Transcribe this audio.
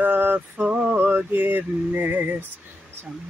Forgiveness. Some.